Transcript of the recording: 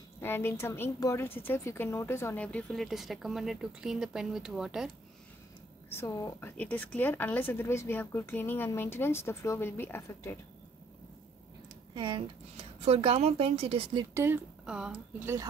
And in some ink bottles itself, you can notice on every fill it is recommended to clean the pen with water. So it is clear, unless otherwise we have good cleaning and maintenance, the flow will be affected. And for Gama pens, it is little